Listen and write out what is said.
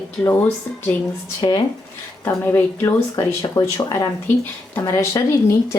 Loss drinks છે. તમે weight loss કરી શકો છો આરામથી. તમારા શરીરની.